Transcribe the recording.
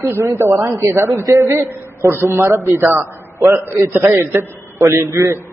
Suni ta waraan keessaa dhuftee fi horsummaa Rabbii taa itti qajeeltetti waliin du'e.